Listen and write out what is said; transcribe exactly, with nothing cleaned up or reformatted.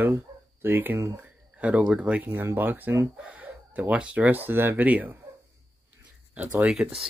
So you can head over to Viking Unboxing to watch the rest of that video. That's all you get to see.